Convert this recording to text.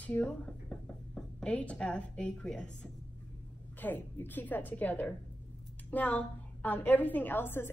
2HF aqueous. Okay, you keep that together. Now, everything else is